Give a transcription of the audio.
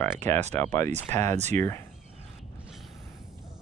All right, cast out by these pads here.